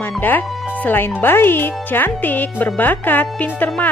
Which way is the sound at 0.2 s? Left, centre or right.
Left.